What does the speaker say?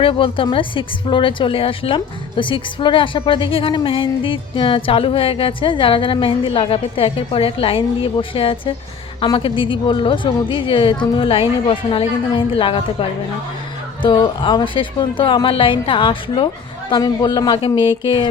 বলতে আমরা 6 ফ্লোরে চলে আসলাম। তো 6 ফ্লোরে আসার পরে দেখি এখানে মেহেন্দি চালু হয়ে গেছে। যারা যারা মেহেন্দি লাগাবে তো একের পর এক লাইন দিয়ে বসে আছে। আমাকে দিদি বললো, সমুদি, যে তুমিও লাইনে বসো, নাহলে কিন্তু মেহেন্দি লাগাতে পারবে না। তো আমার শেষ পর্যন্ত আমার লাইনটা আসলো। তো আমি বললাম আগে মেয়েকে